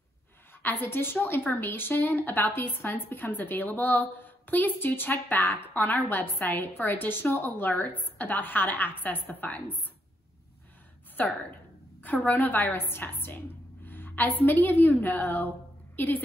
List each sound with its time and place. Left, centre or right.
0.6 s a woman's voice: left
11.2 s a woman's voice: left